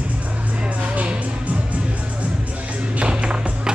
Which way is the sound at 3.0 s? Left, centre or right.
Right.